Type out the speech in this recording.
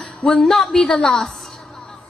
Will not be the last.